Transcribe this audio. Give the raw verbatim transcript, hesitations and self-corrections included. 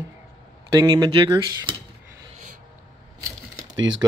thingy majiggers. These go.